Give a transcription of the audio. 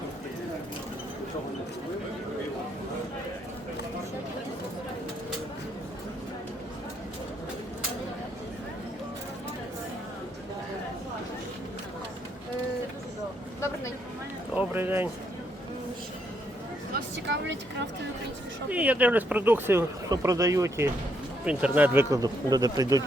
Добрий день. Добрий день. Вас цікавлять крафтові українські шопи? І я дивлюсь продукцію, що продають, і в інтернет викладу, люди прийдуть.